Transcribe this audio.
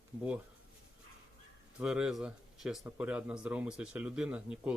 Бо твереза, чесна, порядна, здравомисляча людина ніколи.